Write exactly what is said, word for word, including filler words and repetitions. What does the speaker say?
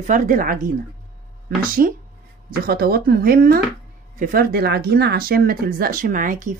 فرد العجينة. ماشي، دي خطوات مهمة في فرد العجينة عشان ما تلزقش معاكي.